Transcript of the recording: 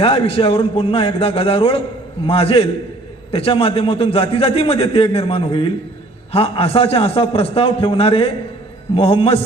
ह्या विषयावरून पुन्हा एकदा गदारोळ माजेल, त्याच्या माध्यमातून जाती जातीमध्ये तेढ निर्माण होईल. हा असाच्या असा प्रस्ताव ठेवणारे मोहम्मद.